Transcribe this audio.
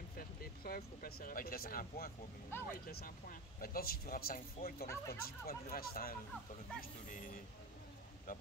Faire des preuves pour passer à la prochaine. Ah, il te laisse un point, quoi. Mais Ouais, il te laisse un point. Maintenant, si tu rates 5 fois, il t'enlève pas 10 points du reste, hein. Il t'enlève juste les. La